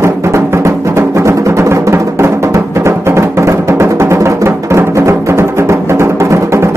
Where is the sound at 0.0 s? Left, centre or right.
Right.